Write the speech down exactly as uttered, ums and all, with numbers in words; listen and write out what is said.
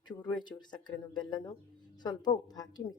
ಚೂರುವೇ ಚೂರು ಸಕ್ಕರೆನೋ ಬೆಲ್ಲನೋ ಸ್ವಲ್ಪ ಉಪ್ಪು ಹಾಕಿ.